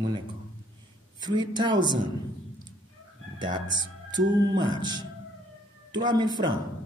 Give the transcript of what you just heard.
Mu ne ko, "3,000, that's too much." 3000 francs.